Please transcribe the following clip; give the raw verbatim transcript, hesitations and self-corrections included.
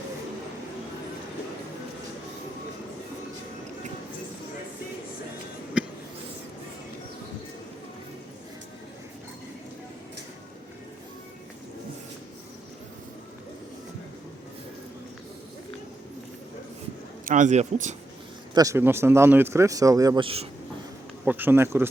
Азія Фудс. Теж відносно недавно відкрився, але я бачу, що поки що не користуюся.